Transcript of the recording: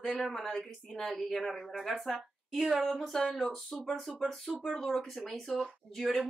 De la hermana de Cristina, Liliana Rivera Garza. Y de verdad no saben lo súper, súper, súper duro que se me hizo. Lloré.